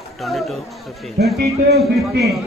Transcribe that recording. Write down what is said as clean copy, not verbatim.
22-15. 22-15.